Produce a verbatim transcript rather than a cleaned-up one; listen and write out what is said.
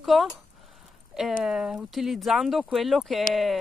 Eh, utilizzando quello che